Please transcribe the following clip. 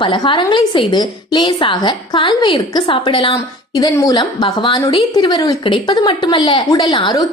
பலகாரங்களை செய்து லேசாக கால்வயிற்கு சாப்பிடலாம். இதன் மூலம் பகவானுடைய திருவருள் கிடைப்பது மட்டுமல்ல, உடல் ஆரோக்கியம்.